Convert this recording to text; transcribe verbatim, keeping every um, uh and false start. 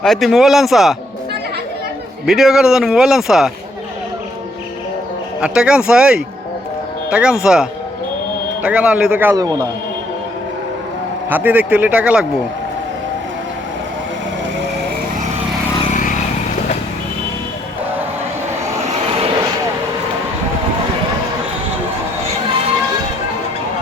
এই তুই mobile আনছা? Video করার জন্য মোবাইল আনছা? আর টাকা আনছা? এই টাকা আনছা? টাকা না আনলে তো কাজ হবো না। হাতি দেখতে হলে টাকা লাগবো।